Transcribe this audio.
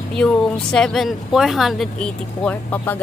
Yung 484.